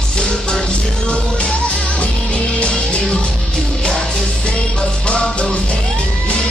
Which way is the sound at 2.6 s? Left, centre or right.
Left.